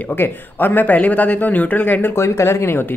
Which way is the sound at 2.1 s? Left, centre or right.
Left.